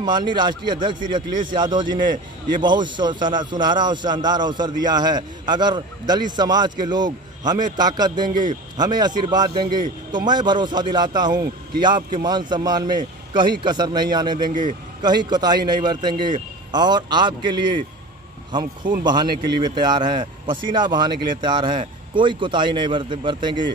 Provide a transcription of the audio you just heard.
माननीय राष्ट्रीय अध्यक्ष श्री अखिलेश यादव जी ने ये बहुत सुनहरा और शानदार अवसर दिया है। अगर दलित समाज के लोग हमें ताकत देंगे, हमें आशीर्वाद देंगे, तो मैं भरोसा दिलाता हूं कि आपके मान सम्मान में कहीं कसर नहीं आने देंगे, कहीं कोताही नहीं बरतेंगे और आपके लिए हम खून बहाने के लिए भी तैयार हैं, पसीना बहाने के लिए तैयार हैं, कोई कोताही नहीं बरतेंगे।